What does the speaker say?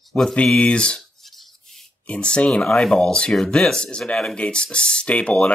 With these insane eyeballs here. This is an Adam Gates staple, and